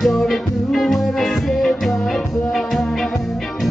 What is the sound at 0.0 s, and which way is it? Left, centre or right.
Music, centre.